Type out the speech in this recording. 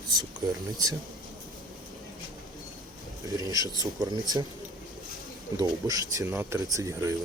Цукерниця. Вірніше, цукорниця. Довбиш, ціна 30 гривень.